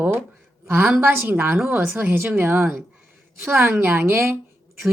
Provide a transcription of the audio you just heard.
반반씩 나누어서 해주면 수확량의